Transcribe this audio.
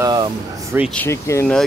Free chicken.